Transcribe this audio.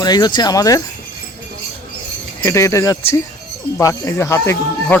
এই হচ্ছে আমাদের, হেঁটে হেঁটে যাচ্ছি, বা এই যে হাতে ঘর।